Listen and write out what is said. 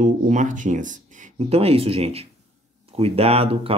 O Martins. Então é isso, gente. Cuidado,